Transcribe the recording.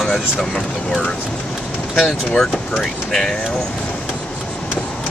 I just don't remember the words. Heading to work right now.